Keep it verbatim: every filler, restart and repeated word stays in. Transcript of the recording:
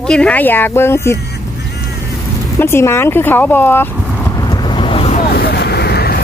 กินหาอยากเบิ่งสิ มันสีมานคือเขาบอ